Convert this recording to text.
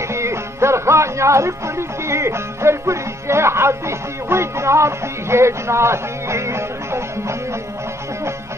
Serxanyarî kurikî, ser gurî şê hebîsî, wey dina pîjê dinasî.